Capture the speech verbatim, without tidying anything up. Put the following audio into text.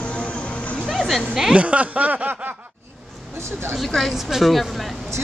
You guys are nasty. Who's the craziest person you ever met?